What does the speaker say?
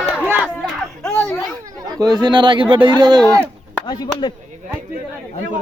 কইছি না রাকিব বেটা হিরে দেবো।